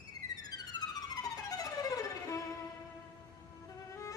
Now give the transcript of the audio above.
(no speech)